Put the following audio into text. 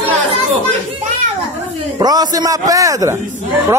Próxima pedra.